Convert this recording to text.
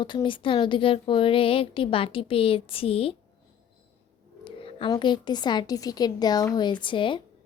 প্রথম স্থান অধিকার করে একটি বাটি পেয়েছি। আমাকে একটি সার্টিফিকেট দেওয়া হয়েছে।